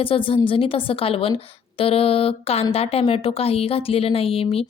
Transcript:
त्याचं झणझणीत असं कालवण. तर कांदा टॅमॅटो काही घातलेलं नाही आहे मी.